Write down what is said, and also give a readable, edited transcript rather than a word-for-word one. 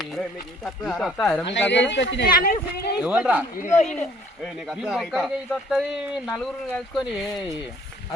ఈత వస్తుందా మీకు అసలు? ఎవరురా? వీళ్ళు ఒక్కరికి ఈత వస్తుంది, నలుగురు కలుసుకొని.